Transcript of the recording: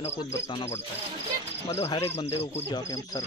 ना खुद बताना पड़ता है, मतलब हर एक बंदे को खुद जाके हम।